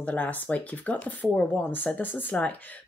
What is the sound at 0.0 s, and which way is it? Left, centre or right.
Speech, left.